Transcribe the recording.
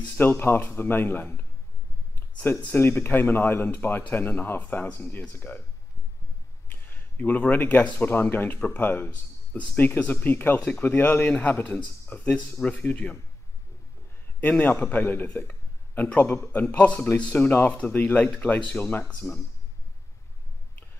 Still part of the mainland. Scilly became an island by 10,500 years ago. You will have already guessed what I'm going to propose. The speakers of P-Celtic were the early inhabitants of this refugium in the Upper Paleolithic and possibly soon after the late glacial maximum.